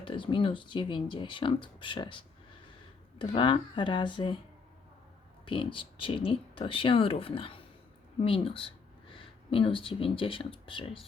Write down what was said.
To jest minus 90 przez 2 razy 5, czyli to się równa minus 90 przez